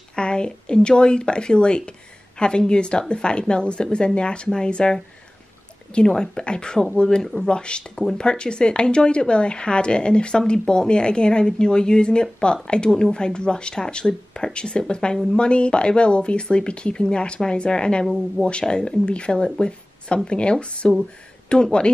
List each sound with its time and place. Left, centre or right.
0.1 s a woman's voice: left